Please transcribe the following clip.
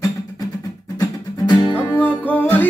Kaluā ko.